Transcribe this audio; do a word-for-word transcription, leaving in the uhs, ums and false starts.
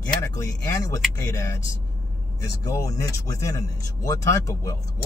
Organically and with paid ads is go niche within a niche. What type of wealth?